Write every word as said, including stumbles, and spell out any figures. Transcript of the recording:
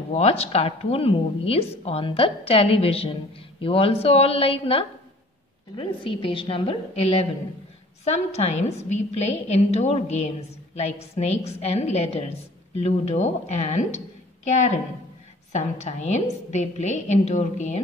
Watch cartoon movies on the television. You also all like, na? Children, see page number eleven. Sometimes we play indoor games like snakes and ladders, Ludo and Carom. Sometimes they play indoor games.